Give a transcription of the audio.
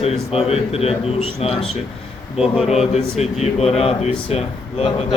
І Збавителя душ наших. Богородице Діво, радуйся, благодать.